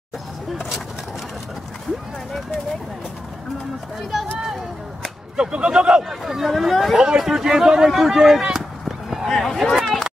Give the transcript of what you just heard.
I'm almost done. Go, go, go, go, go! All the way through, James, all the way through, James!